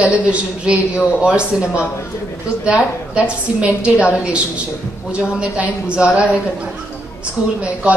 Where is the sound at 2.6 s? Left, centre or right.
Right.